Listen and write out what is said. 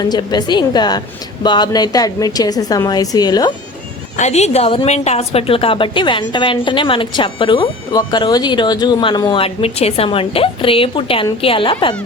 అని చెప్పేసి ఇంకా బాబునైతే అడ్మిట్ చేసేసాము ఐసీయూలో. అది గవర్నమెంట్ హాస్పిటల్ కాబట్టి వెంటనే మనకు చెప్పరు. ఒక్కరోజు ఈరోజు మనము అడ్మిట్ చేసామంటే రేపు 10కి అలా పెద్ద